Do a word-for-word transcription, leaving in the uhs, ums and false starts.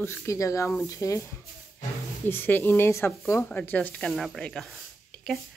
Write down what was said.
उसकी जगह मुझे इसे इन्हें सबको एडजस्ट करना पड़ेगा, ठीक है।